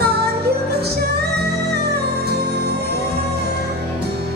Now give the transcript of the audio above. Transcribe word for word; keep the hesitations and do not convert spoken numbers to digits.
ตอนอยู่กับฉัน